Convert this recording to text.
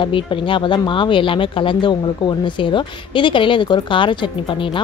Beat பண்ணிங்க. அப்போ தான் மாவு எல்லாமே கலந்து உங்களுக்கு ஒன்று சேரும். இதுக்கடையில் இதுக்கு ஒரு கார சட்னி பண்ணிடலாம்.